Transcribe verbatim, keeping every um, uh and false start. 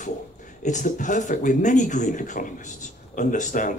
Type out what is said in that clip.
It's the perfect way many green economists understand.